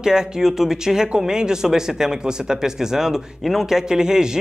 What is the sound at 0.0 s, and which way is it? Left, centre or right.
Speech, centre.